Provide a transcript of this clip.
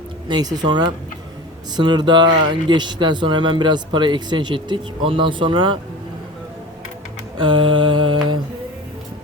Neyse, sonra sınırdan geçtikten sonra hemen biraz para exchange ettik. Ondan sonra